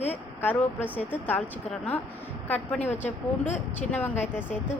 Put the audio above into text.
கருவேப்பிலை சேர்த்து தாளிச்சிக்கிறணும். கட் பண்ணி வச்ச பூண்டு, சின்ன வெங்காயத்தை சேர்த்து.